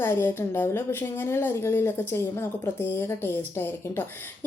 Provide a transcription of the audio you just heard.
കാര്യമായിട്ടുണ്ടാവില്ല. പക്ഷേ ഇങ്ങനെയുള്ള അരികളിലൊക്കെ ചെയ്യുമ്പോൾ നമുക്ക് പ്രത്യേക ടേസ്റ്റായിരിക്കും കേട്ടോ.